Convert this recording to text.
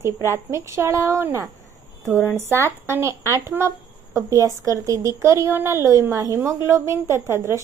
પ્રાથમિક શાળાઓના ધોરણ 7 અને 8માં અભ્યાસ કરતી દીકરીઓના લોહીમાં હિમોગ્લોબિન તથા.